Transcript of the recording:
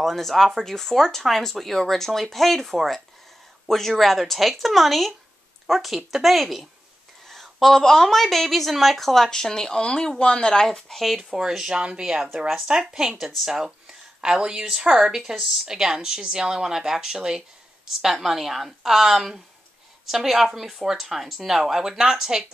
And has offered you 4 times what you originally paid for it. Would you rather take the money or keep the baby? Well, of all my babies in my collection, the only one that I have paid for is Genevieve. The rest I've painted, so I will use her because, again, she's the only one I've actually spent money on. Somebody offered me 4 times. No, I would not take